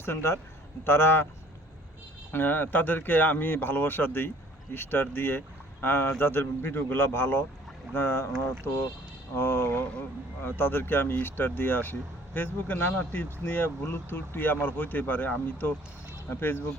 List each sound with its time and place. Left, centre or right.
0.0 s speech: left
2.3 s speech: left
9.3 s speech: left